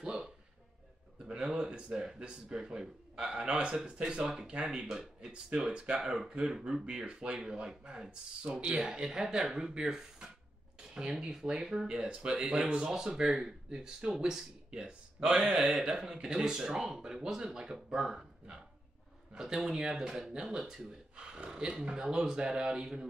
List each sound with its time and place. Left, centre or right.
0.0 s a sound: centre
1.2 s speech: centre
4.2 s speech: centre